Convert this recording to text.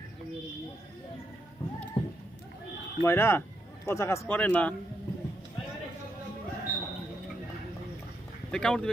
ময়রা পচা কাজ করে না। কামড় দিবে।